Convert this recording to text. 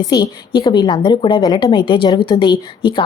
ఇక వీళ్ళందరూ కూడా వెళ్ళటం అయితే జరుగుతుంది. ఇక.